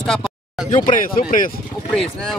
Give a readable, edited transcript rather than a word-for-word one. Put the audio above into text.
E o preço, o preço? O preço, né?